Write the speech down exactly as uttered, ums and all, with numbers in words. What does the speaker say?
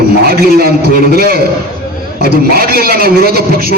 ಮಾಡಲಿಲ್ಲ ಅಂತ ಹೇಳಿದ್ರೆ, ಅದು ಮಾಡಲಿಲ್ಲ, ನಾವು ವಿರೋಧ ಪಕ್ಷ.